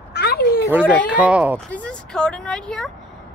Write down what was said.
What is that called? This is Coden right here.